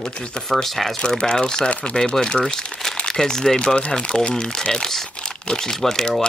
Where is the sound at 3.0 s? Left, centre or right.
Centre.